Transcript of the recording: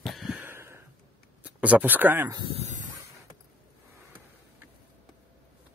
Запускаем.